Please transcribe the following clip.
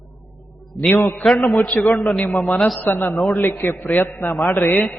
ನೀವು ಕಣ್ಣು ಮುಚ್ಚಿಕೊಂಡು ನಿಮ್ಮ ಮನಸ್ಸನ್ನ ನೋಡ್ಲಿಕ್ಕೆ ಪ್ರಯತ್ನ ಮಾಡ್ರಿ.